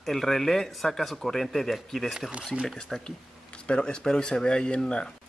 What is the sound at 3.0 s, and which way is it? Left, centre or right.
Speech, left.